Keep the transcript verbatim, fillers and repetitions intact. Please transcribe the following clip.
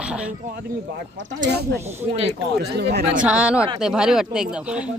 छान वाटतंय, भारी वाटतंय एकदम.